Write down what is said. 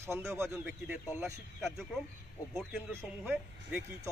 সন্দেহভাজন ব্যক্তিদের তল্লাশি কার্যক্রম ও ভোটকেন্দ্রসমূহে রেকি।